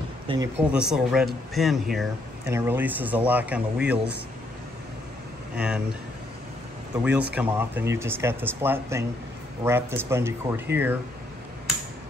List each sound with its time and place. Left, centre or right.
0.3 s speech: centre
5.5 s speech: centre
7.3 s speech: centre